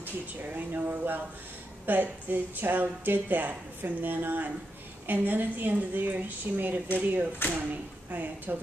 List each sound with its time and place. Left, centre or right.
0.0 s speech: right